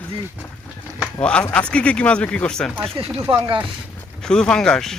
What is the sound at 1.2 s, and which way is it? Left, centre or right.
Speech, centre.